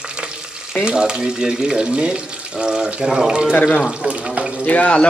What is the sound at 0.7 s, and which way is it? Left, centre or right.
Speech, centre.